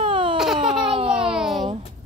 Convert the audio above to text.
Yay.